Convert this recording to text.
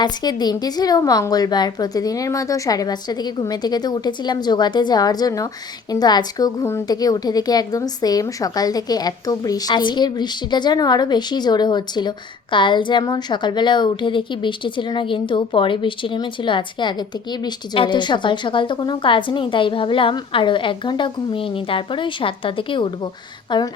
আজকের দিনটি ছিল মঙ্গলবার। প্রতিদিনের মতো 5:30 থেকে ঘুমে থেকে তো উঠেছিলাম যোগাতে যাওয়ার জন্য, কিন্তু আজকেও ঘুম থেকে উঠে দেখে একদম সেম, সকাল থেকে এত বৃষ্টি। আজকের বৃষ্টিটা যেন আরও বেশি জোরে হচ্ছিল। কাল যেমন সকালবেলা উঠে দেখি বৃষ্টি ছিল না, কিন্তু পরে বৃষ্টি নেমেছিল। আজকে আগের থেকেই বৃষ্টি চলে এত সকাল সকাল তো কোনো কাজ নেই, তাই ভাবলাম আরও 1 ঘন্টা ঘুমিয়ে নিই, তারপরে ওই 7টা থেকে উঠবো। কারণ